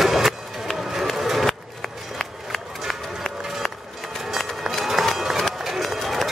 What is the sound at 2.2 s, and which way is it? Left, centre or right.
Run, centre.